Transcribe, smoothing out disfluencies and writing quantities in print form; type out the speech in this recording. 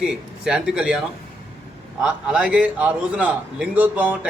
శాంతి కళ్యాణం, అలాగే ఆ రోజున లింగోద్భవం.